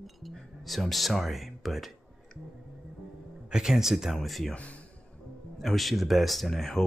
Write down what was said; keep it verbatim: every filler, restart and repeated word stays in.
So I'm sorry, but I can't sit down with you. I wish you the best, and I hope.